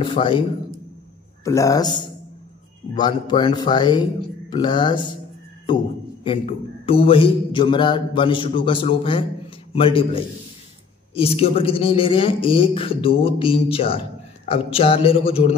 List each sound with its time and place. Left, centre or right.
0.0 s speech: centre
6.2 s a man's voice: left